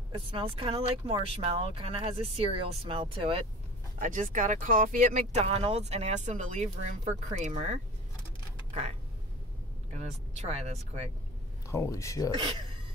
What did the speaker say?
It smells kind of like marshmallow, kind of has a cereal smell to it. I just got a coffee at McDonald's and asked them to leave room for creamer. Okay, I'm gonna try this quick. Holy shit.